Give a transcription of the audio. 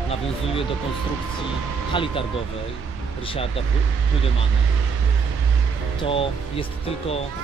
Nawiązuje do konstrukcji hali targowej Ryszarda Plüddemanna. To jest tylko